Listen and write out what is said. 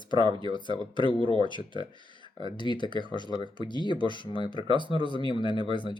Справді, оце от приурочити дві таких важливих події, бо ж ми прекрасно розуміємо, вони не визнають.